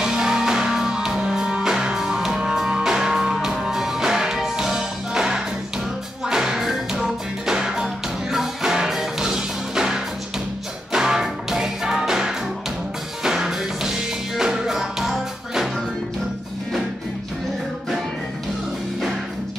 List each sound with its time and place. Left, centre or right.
0.0 s music: centre